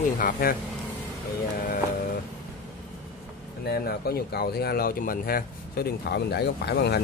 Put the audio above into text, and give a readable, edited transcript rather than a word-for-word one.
Nguyên hộp ha. Thì anh em nào có nhu cầu thì alo cho mình ha. Số điện thoại mình để góc phải màn hình.